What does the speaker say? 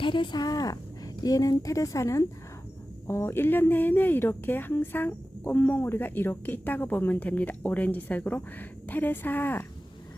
테레사, 얘는 테레사는 1년 내내 이렇게 항상 꽃몽우리가 이렇게 있다고 보면 됩니다. 오렌지색으로 테레사.